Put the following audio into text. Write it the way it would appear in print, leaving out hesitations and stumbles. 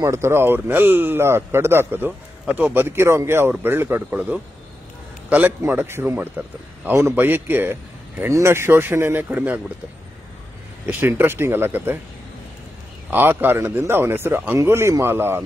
ಮಾಡ್ತಾರೋ ಅವ್ರನ್ನೆಲ್ಲ ಕಡ್ದಾಕೋದು ಅಥವಾ ಬದುಕಿರೋಂಗೆ ಅವ್ರ ಬೆರಳು ಕಡ್ಕೊಳ್ಳೋದು, ಕಲೆಕ್ಟ್ ಮಾಡಕ್ ಶುರು ಮಾಡ್ತಾ ಇರ್ತಾನೆ. ಅವನ ಭಯಕ್ಕೆ ಹೆಣ್ಣ ಶೋಷಣೆನೇ ಕಡಿಮೆ ಆಗ್ಬಿಡುತ್ತೆ. ಎಷ್ಟು ಇಂಟ್ರೆಸ್ಟಿಂಗ್ ಅಲ್ಲ ಕತೆ. ಆ ಕಾರಣದಿಂದ ಅವನ ಹೆಸರು ಅಂಗುಲಿಮಾಲ.